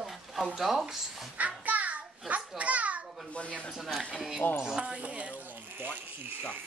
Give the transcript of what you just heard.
Old Dogs. It's got Robin Williams in it and Oh, yeah. On bikes and stuff.